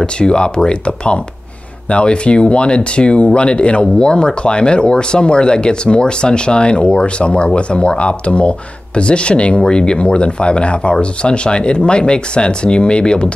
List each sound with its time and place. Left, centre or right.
0.0 s speech: centre